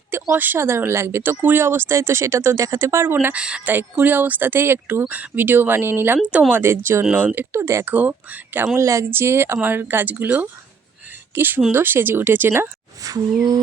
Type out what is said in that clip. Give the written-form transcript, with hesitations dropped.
অসাধারণ লাগবে। তো কুড়ি অবস্থায় তো সেটা তো দেখাতে পারবো না, তাই কুড়ি অবস্থাতেই একটু ভিডিও বানিয়ে নিলাম তোমাদের জন্য। একটু দেখো কেমন লাগছে আমার গাছগুলো, কি সুন্দর সেজে উঠেছে না। ফুল।